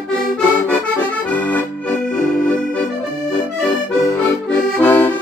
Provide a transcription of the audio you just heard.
(no speech)